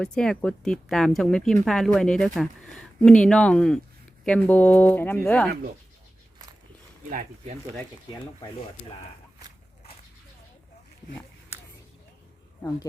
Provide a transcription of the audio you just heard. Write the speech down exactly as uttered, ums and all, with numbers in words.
ดแชร์กดติดตามช่องแม่พิมพ์ผ้ารวยนี่เด้อค่ะมื้อนี้น้องแกมโบแนะนำเด้อ น้ำลูก อีหลาที่เขียนตัวใดก็เขียนลงไปโลดอีหลา น้องแก